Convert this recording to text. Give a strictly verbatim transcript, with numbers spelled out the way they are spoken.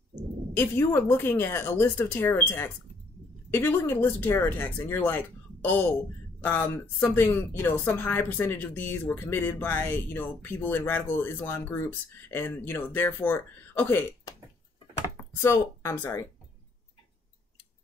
If you were looking at a list of terror attacks, if you're looking at a list of terror attacks and you're like, oh, um, something, you know, some high percentage of these were committed by, you know, people in radical Islam groups, and, you know, therefore, okay, so, I'm sorry.